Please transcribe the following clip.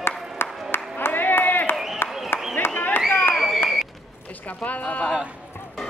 ¡Vale! ¡Venga, venga! Escapada.